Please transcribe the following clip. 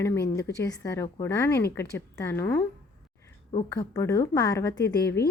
ఎందుకు చేస్తారో కూడా నేను ఇక్కడ చెప్తాను. ఒకప్పుడు పార్వతీదేవి